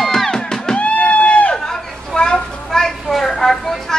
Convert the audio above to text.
On August 12th, fight for our full-time.